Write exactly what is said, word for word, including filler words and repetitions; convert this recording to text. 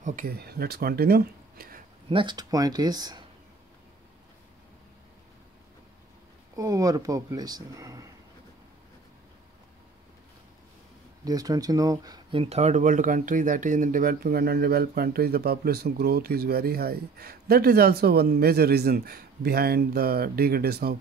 Okay, let's continue. Next point is overpopulation. Dear students, you know, in third world country, that is in the developing and undeveloped countries, the population growth is very high. That is also one major reason behind the degradation of